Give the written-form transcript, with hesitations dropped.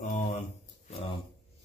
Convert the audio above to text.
On.